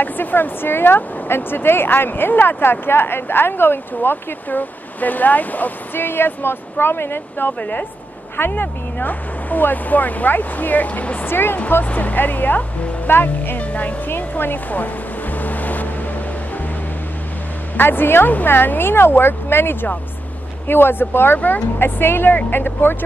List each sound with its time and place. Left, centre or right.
0.0 s speech: left
11.2 s speech: left
11.8 s speech: left
14.1 s speech: left
15.3 s vehicle: left
17.7 s speech: left
21.4 s speech: left
21.7 s speech: left